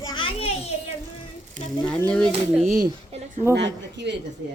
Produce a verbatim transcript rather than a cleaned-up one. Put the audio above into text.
না নেবে তুমি। কি বেরিয়েছে?